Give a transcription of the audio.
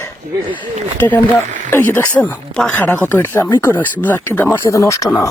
এটাকে আমরা এই যে দেখছেন পাখাটা কত, এটা আমরা করে রাখছি, ব্ল্যাক টিপটা মারছে তো নষ্ট না।